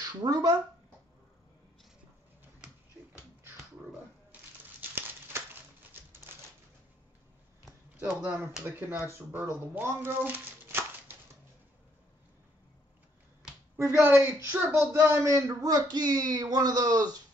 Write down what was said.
Trouba. Jacob Trouba. Double diamond for the Canucks, Roberto Luongo. We've got a triple diamond rookie, one of those